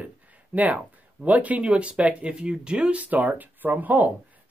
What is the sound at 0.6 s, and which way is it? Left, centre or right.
Speech, right.